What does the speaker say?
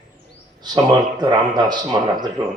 ಸಮರ್ಥ ರಾಮದಾಸ್ ಮಹಾರಾಜರು.